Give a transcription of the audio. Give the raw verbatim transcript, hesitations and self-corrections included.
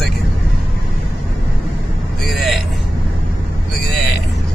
Second. Look at that. Look at that.